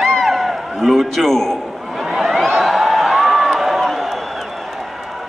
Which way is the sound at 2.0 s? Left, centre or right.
Centre.